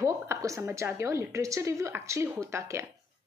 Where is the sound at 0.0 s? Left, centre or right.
Right.